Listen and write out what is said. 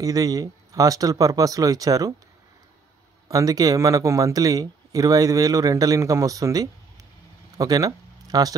ఇది హాస్టల్ పర్పస్లో ఇచ్చారు. అందుకే మనకు monthly 25,000 rental income వస్తుంది. ఓకేనా? హాస్టల్.